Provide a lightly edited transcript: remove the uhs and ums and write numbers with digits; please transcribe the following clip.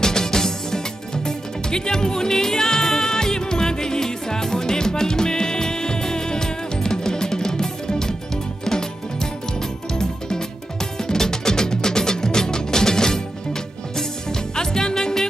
Kijam nguni yaayim maga yi sango ne palme. Askan nag ne.